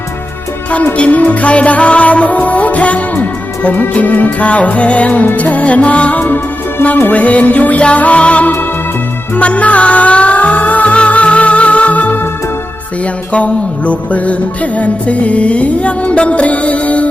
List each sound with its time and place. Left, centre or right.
0.9 s music: left
13.3 s music: left